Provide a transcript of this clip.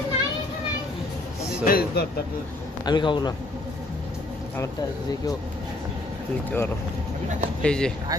আমি খাবো না, আমারটা যে কেউ নিতে পারো। এই যে।